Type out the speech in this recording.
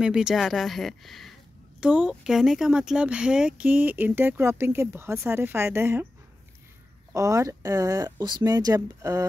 में भी जा रहा है। तो कहने का मतलब है कि इंटरक्रॉपिंग के बहुत सारे फ़ायदे हैं और उसमें जब